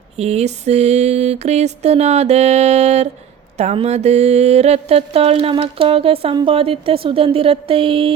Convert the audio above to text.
இயேசு கிறிஸ்துநாதர் தமது இரத்தத்தால் நமக்காக சம்பாதித்த சுதந்திரத்தை.